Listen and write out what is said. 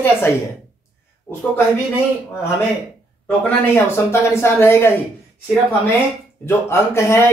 ऐसा ही है, उसको कहीं भी नहीं हमें टोकना नहीं है, समता का निशान रहेगा ही। सिर्फ हमें जो अंक है।